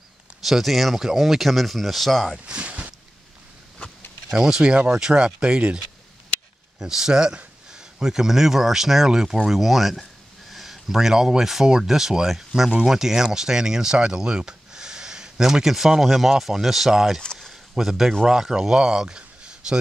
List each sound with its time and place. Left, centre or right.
0.4 s speech: centre
2.4 s speech: right
4.3 s speech: centre
6.8 s speech: centre
17.5 s a sound: centre
18.2 s speech: centre